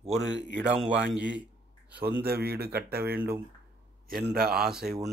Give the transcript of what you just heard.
ஒரு இடம் வாங்கி சொந்த வீடு கட்ட வேண்டும் என்ற ஆசை உண்டு.